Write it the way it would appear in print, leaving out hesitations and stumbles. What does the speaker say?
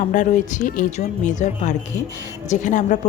আমরা রয়েছি এজন মেজর পার্কে, যেখানে আমরা।